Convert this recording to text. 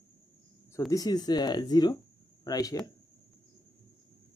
So this is 0 right here.